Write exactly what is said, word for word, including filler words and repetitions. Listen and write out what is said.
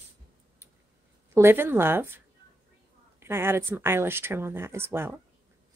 Live in Love, and I added some eyelash trim on that as well.